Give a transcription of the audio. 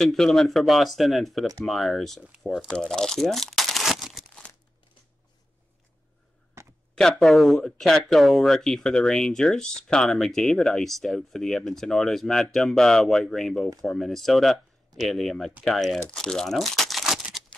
Kulemin for Boston and Philip Myers for Philadelphia. Kaapo Kakko, rookie for the Rangers. Connor McDavid iced out for the Edmonton Oilers. Matt Dumba, white rainbow for Minnesota. Ilya Mikheyev, Toronto.